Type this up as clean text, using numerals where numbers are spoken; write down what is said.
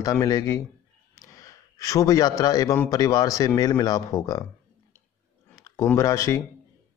मिलेगी। शुभ यात्रा एवं परिवार से मेल मिलाप होगा। कुंभ राशि।